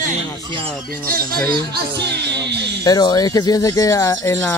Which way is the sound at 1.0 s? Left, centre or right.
Right.